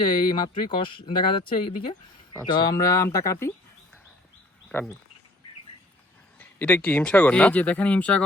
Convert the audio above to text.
এই মাত্রই কষ দেখা যাচ্ছে এইদিকে। তো আমরা আমটা কাটি। কারণ এটা কি হিমসাগর না? এই যে দেখেন হিমসাগর।